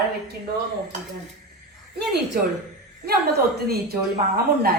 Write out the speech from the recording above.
വെക്കണ്ടോ നോക്കിയിട്ടാണ്. ഇനി നീച്ചോളൂ, ഇനി അമ്മ തൊത്ത് നീച്ചോളൂ. മാമുണ്ടായി.